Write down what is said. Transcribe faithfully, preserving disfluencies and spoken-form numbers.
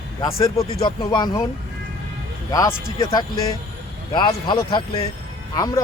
গাছের প্রতি যত্নবান হন। গাছ টিকে থাকলে, গাছ ভালো থাকলে আমরা।